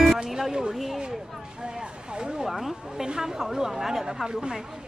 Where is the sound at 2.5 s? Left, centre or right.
Centre.